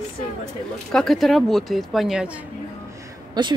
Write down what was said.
Как это работает, понять. В общем,